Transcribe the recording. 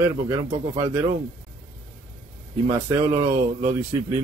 Porque era un poco falderón. Y Maceo lo disciplinó.